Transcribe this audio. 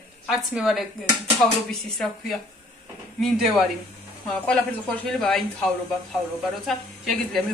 არც მე ვარ მთავრობის ის რა ქვია, მიმდევარი. ყველაფერზე ხო შეიძლება აი მთავრობა, როცა შეგიძლია.